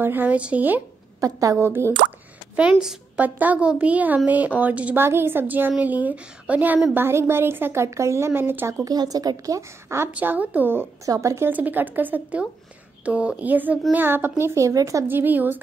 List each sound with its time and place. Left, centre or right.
0.0 s a woman's voice: right
1.2 s speech: right
2.5 s a woman's voice: centre
4.9 s a woman's voice: right
6.9 s a woman's voice: right
8.8 s a woman's voice: right
9.6 s speech: right
10.1 s a woman's voice: right
11.1 s speech: right
11.4 s a woman's voice: right
14.4 s speech: right
15.0 s a woman's voice: right